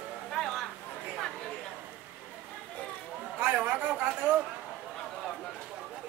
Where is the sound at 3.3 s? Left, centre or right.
Right.